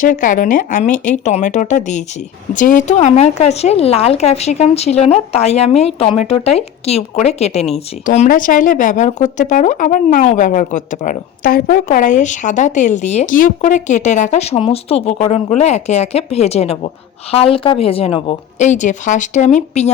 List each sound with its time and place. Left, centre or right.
0.0 s speech: left